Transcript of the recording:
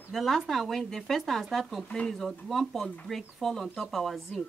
The last time I went, the first time I started complaining is that one pole break fall on top our zinc.